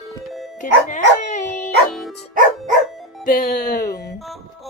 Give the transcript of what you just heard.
Good night. Boom.